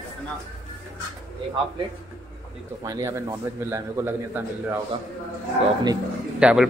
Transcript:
ना एक half plate. तो फाइनली यहाँ पे नॉनवेज मिल रहा है, मेरे को लग नहीं था मिल रहा होगा। तो अपनी टेबल।